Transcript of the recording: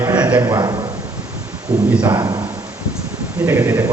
5 จังหวัด กลุ่มอีสาน มีแต่เกษตรก